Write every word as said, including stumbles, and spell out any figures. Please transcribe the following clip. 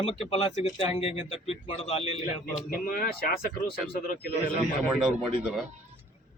ಶ್ರಮಕ್ಕೆ ಫಲ ಸಿಗುತ್ತೆ, ಹಂಗೆ ಹಿಂಗೆ ಅಂತ ಟ್ವೀಟ್ ಮಾಡೋದು, ಅಲ್ಲಿ ಇಲ್ಲಿ ಹೇಳ್ಕೊಳ್ಳೋದು. ನಿಮ್ಮ ಶಾಸಕರು, ಸಂಸದರು ಕೆಲವರೆಲ್ಲ ಹೈಕಮಾಂಡ್ ಅವ್ರು ಮಾಡಿದಾರ?